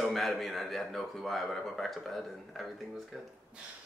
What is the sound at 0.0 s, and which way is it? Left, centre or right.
A man's voice, centre.